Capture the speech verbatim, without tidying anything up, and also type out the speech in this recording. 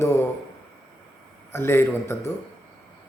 ಅಲ್ಲೇ ಇರುವಂಥದ್ದು.